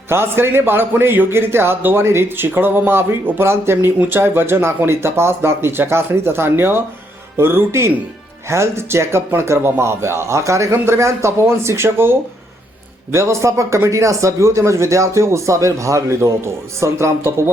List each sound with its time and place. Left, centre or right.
0.1 s speech: right
16.8 s speech: right